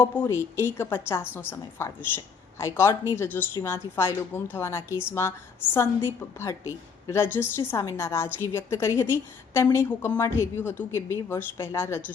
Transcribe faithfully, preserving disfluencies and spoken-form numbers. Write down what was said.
બપોરે એક પચાસનો સમય ફાળવ્યો છે. હાઈકોર્ટની રજિસ્ટ્રીમાંથી ફાઇલો ગુમ થવાના કેસમાં સંદીપ ભટ્ટે રજિસ્ટ્રી સામે નારાજગી વ્યક્ત કરી હતી. તેમણે હુકમમાં ઠેરવ્યું હતું કે બે વર્ષ પહેલા.